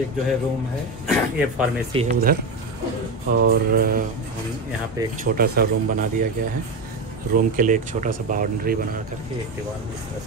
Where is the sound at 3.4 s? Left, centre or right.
Right.